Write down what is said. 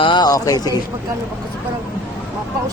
Ah, okay, sige. Pagkano ba kasi parang mapaus.